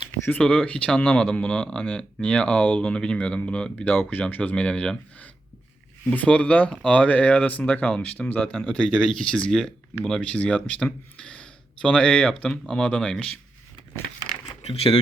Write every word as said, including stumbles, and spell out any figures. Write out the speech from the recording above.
Şu soru hiç anlamadım bunu. Hani niye A olduğunu bilmiyorum. Bunu bir daha okuyacağım, çözmeyi deneyeceğim. Bu soruda A ve E arasında kalmıştım. Zaten ötekide de iki çizgi, buna bir çizgi atmıştım. Sonra E yaptım ama Adana'ymış. Türkçe'de.